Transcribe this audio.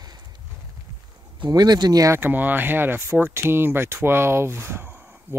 When we lived in Yakima, I had a 14 by 12